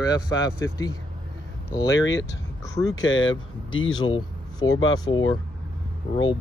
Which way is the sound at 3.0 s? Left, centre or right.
Left.